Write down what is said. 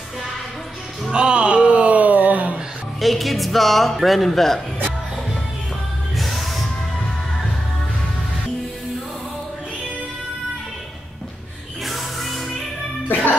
Oh. A-Kids Va, Brandon Vepp.